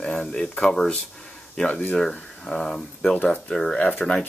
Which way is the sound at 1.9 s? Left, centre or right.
Centre.